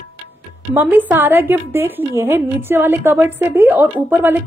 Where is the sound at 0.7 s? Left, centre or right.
Centre.